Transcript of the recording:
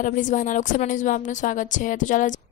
રિઝવાના લોકસભા ન્યૂઝમાં આપનું સ્વાગત છે. તો ચાલો.